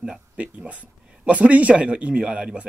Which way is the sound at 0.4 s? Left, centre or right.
Right.